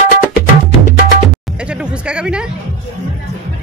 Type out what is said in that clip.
এটা একটু ফুচকা খাবি না?